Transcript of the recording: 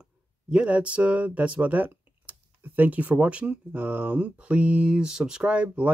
Yeah, that's about that. Thank you for watching. Please subscribe, like.